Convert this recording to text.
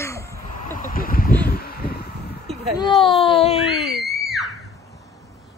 Yay!